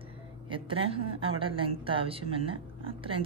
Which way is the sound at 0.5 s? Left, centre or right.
Centre.